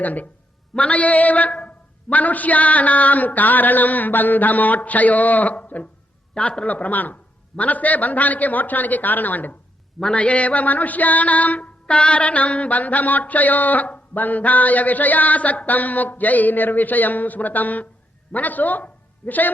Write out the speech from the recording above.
లేదండి. మన ఏవ మనుష్యాణం కారణం బంధమోక్షయో, శాస్త్రంలో ప్రమాణం. మనస్సే బంధానికి మోక్షానికి కారణం అండి. మన ఏవ మనుష్యాణం కారణం బంధమోక్షయో బంధాయ విషయాసక్తం ముక్త్యై నిర్విషయం స్మృతం. మనస్సు విషయం.